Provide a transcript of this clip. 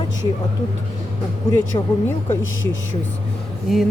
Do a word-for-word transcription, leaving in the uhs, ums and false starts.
А тут куряча гомілка і ще щось. І